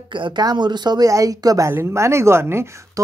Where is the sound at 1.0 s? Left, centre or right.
Right.